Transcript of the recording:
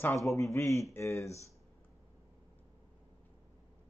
What we read is